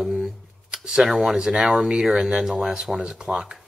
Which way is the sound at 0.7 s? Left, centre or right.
Centre.